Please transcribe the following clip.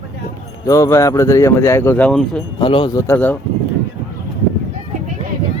જો ભાઈ, આપણે દરિયામાંથી આગળ જવાનું છે. હાલો, જોતા જાઓ.